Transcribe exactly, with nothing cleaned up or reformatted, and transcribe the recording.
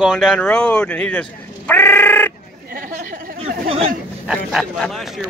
Going down the road, and he just. Last year.